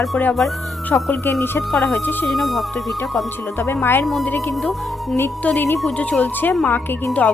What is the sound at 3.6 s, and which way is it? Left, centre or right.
Speech, left.